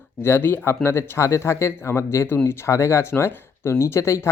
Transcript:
যদি আপনাদের ছাদে থাকে, আমার যেহেতু ছাদে গাছ নয়, তো নিচেতেই।